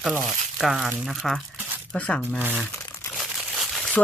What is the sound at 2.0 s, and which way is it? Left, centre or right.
Speech, left.